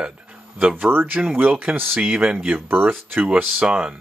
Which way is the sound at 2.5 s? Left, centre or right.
Right.